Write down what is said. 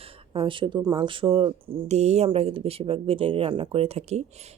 শুধু মাংস দিয়েই আমরা কিন্তু বেশিরভাগ বিরিয়ানি রান্না করে থাকি।